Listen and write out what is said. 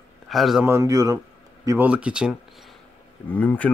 Her zaman diyorum, bir balık için mümkün.